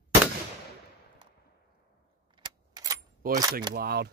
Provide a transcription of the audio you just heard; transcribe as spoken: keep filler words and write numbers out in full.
Boy, this thing's loud.